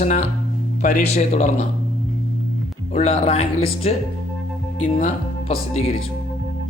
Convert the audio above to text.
പരീക്ഷയെ തുടർന്ന് ഉള്ള റാങ്ക് ലിസ്റ്റ് ഇന്ന് പ്രസിദ്ധീകരിച്ചു.